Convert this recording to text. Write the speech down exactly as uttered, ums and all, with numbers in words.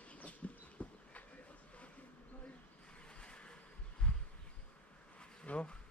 No.